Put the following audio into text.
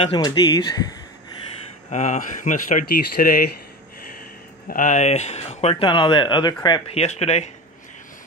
Nothing with these. I'm gonna start these today. I worked on all that other crap yesterday.